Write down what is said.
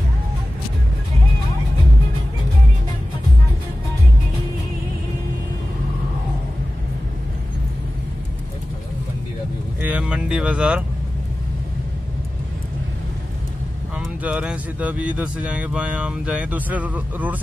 ये मंडी बाजार, हम जा रहे हैं सीधा, अभी इधर से जाएंगे बाएं, हम जाएंगे दूसरे रोड से।